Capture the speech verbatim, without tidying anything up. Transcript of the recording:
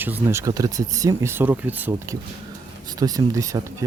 Знижка тридцять сім і сорок відсотків. сто сімдесят п'ять.